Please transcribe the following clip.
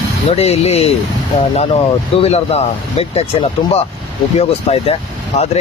ನೋಡಿ, ಇಲ್ಲಿ ನಾನು ಟೂ ವೀಲರ್ನ ಬೈಕ್ ಟ್ಯಾಕ್ಸಿನ ತುಂಬ ಉಪಯೋಗಿಸ್ತಾ ಇದ್ದೆ. ಆದರೆ.